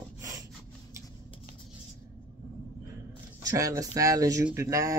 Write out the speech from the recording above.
Trying to silence you, deny